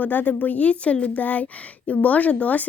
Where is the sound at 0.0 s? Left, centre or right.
Left.